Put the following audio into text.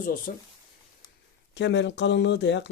Olsun. Kemerin kalınlığı da yaklaşık.